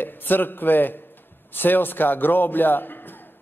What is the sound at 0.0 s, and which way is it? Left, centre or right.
A man's voice, left.